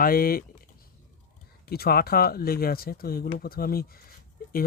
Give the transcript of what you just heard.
গায়ে কিছু আঠা লেগে আছে, তো এগুলো প্রথমে আমি।